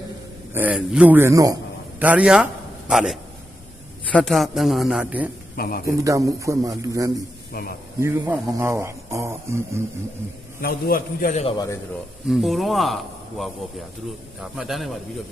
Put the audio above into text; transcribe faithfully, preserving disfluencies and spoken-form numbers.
အဲလူတယ်နော်ဒါတွေကဘာလဲသတ္ထသံဃာနာတင် မှန်ပါ ကွန်ပျူတာမှုအဖွဲ့မှာလူတန်းသည် မှန်ပါ ညီသူမမငါပါအော်อืมอืมอืม နောက်သူကထူးခြားချက်ကဘာလဲဆိုတော့ဟိုတော့ကဟိုပါပေါ့ဗျာသူတို့ဒါမှတ်တမ်းထဲမှာတပြီးတော့။